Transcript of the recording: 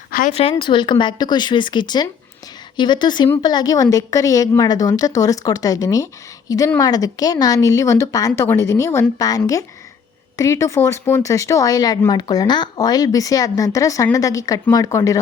Hi friends, welcome back to Khushvi's Kitchen. ಇವತ್ತು ಸಿಂಪಲಾಗಿ ಒಂದು ಎಗ್ ಕರಿ ಹೇಗೆ ಮಾಡೋದು ಅಂತ ತೋರಿಸ್ಕೊಡ್ತಾ ಇದ್ದೀನಿ. ಇದನ್ನು ಮಾಡೋದಕ್ಕೆ ನಾನಿಲ್ಲಿ ಒಂದು ಪ್ಯಾನ್ ತೊಗೊಂಡಿದ್ದೀನಿ. ಒಂದು ಪ್ಯಾನ್ಗೆ 3 to 4 ಸ್ಪೂನ್ಸಷ್ಟು ಆಯಿಲ್ ಆ್ಯಡ್ ಮಾಡ್ಕೊಳ್ಳೋಣ. ಆಯಿಲ್ ಬಿಸಿ ಆದ ನಂತರ ಸಣ್ಣದಾಗಿ ಕಟ್ ಮಾಡ್ಕೊಂಡಿರೋ.